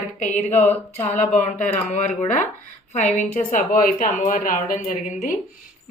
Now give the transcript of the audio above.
పెయిర్గా చాలా బాగుంటారు అమ్మవారు కూడా. 5 ఇంచెస్ అబోవ్ అయితే అమ్మవారు రావడం జరిగింది.